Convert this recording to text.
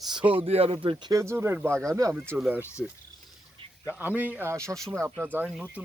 Saudi আরবের খেজুরের বাগানে আমি চলে আসছি। তা আমি সবসময় আপনারা জানেন নতুন।